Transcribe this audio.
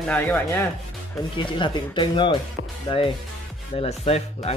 Này các bạn nhé, bên kia chỉ là tượng trưng thôi. Đây, đây là safe, là an.